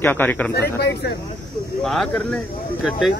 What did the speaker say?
क्या कार्यक्रम था सर? वहाँ कर लें इकट्ठे।